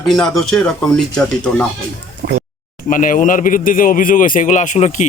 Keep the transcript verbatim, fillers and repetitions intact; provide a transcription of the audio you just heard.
বিনা দোষে এরকম নির্যাতিত না হই। মানে ওনার বিরুদ্ধে যে অভিযোগ হয়েছে এগুলো আসলে কি?